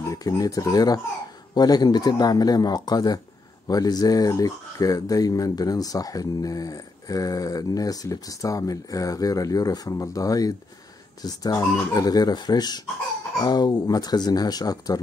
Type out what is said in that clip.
كمية الغيرة، ولكن بتبقى عملية معقدة. ولذلك دايما بننصح ان الناس اللي بتستعمل غير اليوريا فورمالدهايد تستعمل الغيرة fresh أو ما تخزنهاش أكتر.